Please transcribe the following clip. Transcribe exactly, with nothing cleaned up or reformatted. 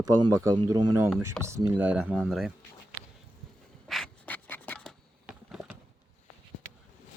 Yapalım bakalım durumu ne olmuş. Bismillahirrahmanirrahim.